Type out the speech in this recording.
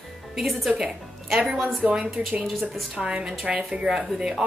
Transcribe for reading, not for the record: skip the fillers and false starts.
Because it's okay. Everyone's going through changes at this time and trying to figure out who they